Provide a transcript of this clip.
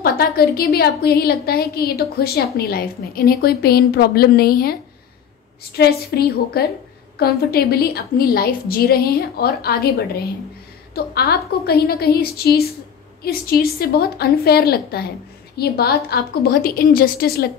पता करके भी आपको यही लगता है कि ये तो खुश है अपनी लाइफ में, इन्हें कोई पेन प्रॉब्लम नहीं है, स्ट्रेस फ्री होकर कंफर्टेबली अपनी लाइफ जी रहे हैं और आगे बढ़ रहे हैं। तो आपको कहीं ना कहीं इस चीज़ से बहुत अनफेयर लगता है, ये बात आपको बहुत ही इनजस्टिस लगती।